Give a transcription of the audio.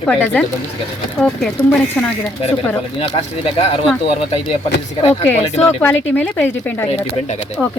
Per dozen. ಬಂದು ಸಿಗುತ್ತೆ madam. Okay, ತುಂಬಾನೇ ಚೆನ್ನಾಗಿದೆ. ಸೂಪರ್. ಬೇರೆ ಬೇರೆ ಕ್ವಾಲಿಟಿ. ಇನ್ನು ಕಾಸ್ಟ್ಲಿ ಬೇಕಾ? 60, 65, 75 ಸಿಗುತ್ತೆ. So quality ಮೇಲೆ ಪ್ರೈಸ್ ಡಿಪೆಂಡ್ ಆಗಿರುತ್ತೆ. ಡಿಪೆಂಡ್ ಆಗುತ್ತೆ. ಓಕೆ.